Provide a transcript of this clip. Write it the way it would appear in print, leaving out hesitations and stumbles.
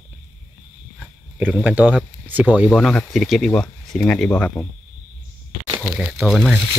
ไปลุ้นกันต่อครับ สิพ้ออีกบ่เนาะครับ สิได้เก็บอีกบ่ สิได้งัดอีกบ่ครับผม โอ้ย ต่อกันมาครับ